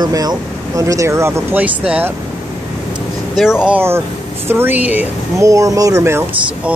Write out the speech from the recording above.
Mount under there. I've replaced that. There are three more motor mounts.